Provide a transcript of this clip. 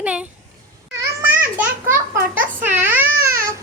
নে। মা, দেখো কত শাক।